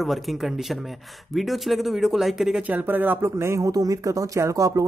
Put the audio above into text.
Working condition में है। Video अच्छी लगे तो वीडियो को लाइक करिएगा। चैनल पर अगर आप लोग नए हो तो उम्मीद करता हूँ चैनल को आप लोगों